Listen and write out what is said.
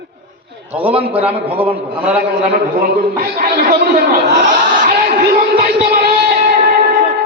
ভগবান করে, আমি ভগবান করে, আমরা রামে ভগবান করি। আরে জীবন যাইতে পারে।